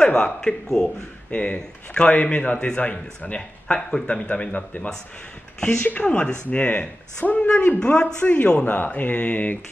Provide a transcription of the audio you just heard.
回は結構、控えめなデザインですかね。はい、こういった見た目になってます。生地感はですね、そんなに分厚いような、生